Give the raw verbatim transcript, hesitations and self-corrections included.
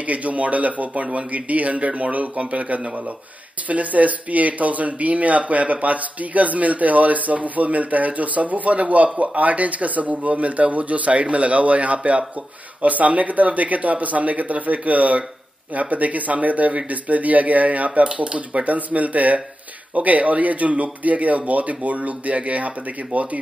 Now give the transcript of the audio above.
के जो मॉडल है four point one की D hundred model को कंपेयर करने वाला हूँ। Philips S P eight thousand B में आपको यहाँ पे पांच स्पीकर्स मिलते हैं और एक सबवूफर मिलता है। जो सबवूफर है वो आपको आठ इंच का सबवूफर मिलता है, वो जो साइड में लगा हुआ है यहाँ पे आपको। और सामने की तरफ देखें तो यहाँ पे सामने की तरफ एक यहाँ पे देखिए सामने की तरफ एक डिस्प्ले दिया गया है। यहाँ पे आपको कुछ बटन्स मिलते हैं। ओके, और ये जो लुक दिया गया है वो बहुत ही बोल्ड लुक दिया गया है। यहाँ पे देखिए बहुत ही।